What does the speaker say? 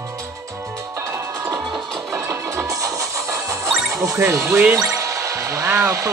Ok, win. Wow.